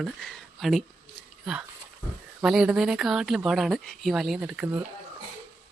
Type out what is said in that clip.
പണി. വലയിടുന്നതിനെക്കാട്ടിലും പാടാണ് ഈ വലയിൽ നിന്ന് എടുക്കുന്നത്.